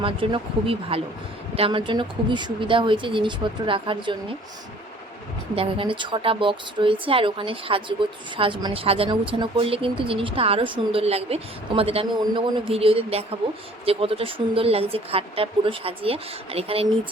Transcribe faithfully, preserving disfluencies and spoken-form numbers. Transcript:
আমার জন্য খুবই ভালো, এটা আমার জন্য খুবই সুবিধা হয়েছে জিনিসপত্র রাখার জন্যে। দেখো এখানে ছটা বক্স রয়েছে, আর ওখানে সাজগোজ সাজ মানে সাজানো গুছানো করলে কিন্তু জিনিসটা আরও সুন্দর লাগবে। তোমাদের আমি অন্য কোনো ভিডিওতে দেখাবো যে কতটা সুন্দর লাগছে খাটটা পুরো সাজিয়ে। আর এখানে নিচে।